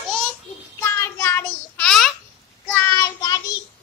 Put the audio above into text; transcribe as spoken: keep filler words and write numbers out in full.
एक कार जा रही है, कार गाड़ी।